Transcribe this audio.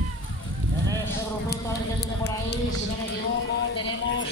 En ese grupito, a ver qué viene por ahí, si no me equivoco, tenemos.